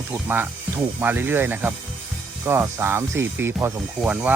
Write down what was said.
ถูกมาเรื่อยๆนะครับ ก็ 3-4 ปีพอสมควรว่า